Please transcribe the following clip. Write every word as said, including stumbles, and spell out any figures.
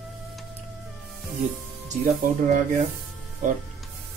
ये जीरा पाउडर आ गया और।